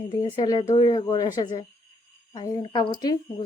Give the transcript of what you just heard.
এদিকে ছেলে দৌড়ে ঘরে এসেছে। আর এদিন কাপড়টি।